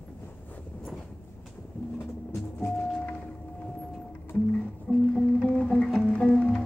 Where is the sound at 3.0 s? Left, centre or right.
Left.